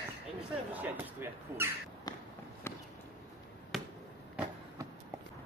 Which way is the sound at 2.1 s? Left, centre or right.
Centre.